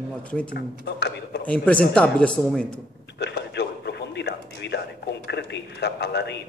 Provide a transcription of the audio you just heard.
Altrimenti Ho capito, però è impresentabile questo momento. Per fare il gioco in profondità devi dare concretezza alla rete.